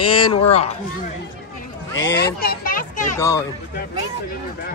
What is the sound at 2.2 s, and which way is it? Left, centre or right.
Children playing, left.